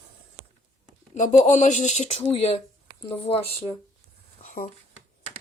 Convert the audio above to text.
No bo ona źle się czuje. No właśnie. Aha.